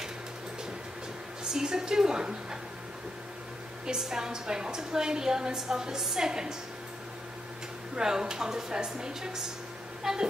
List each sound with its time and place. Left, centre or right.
1.4 s a woman's voice: centre
3.8 s a woman's voice: centre
7.9 s a woman's voice: centre